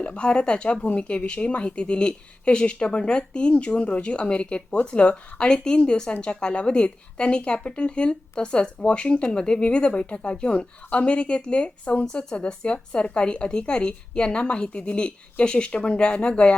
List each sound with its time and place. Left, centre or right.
0.0 s speech: left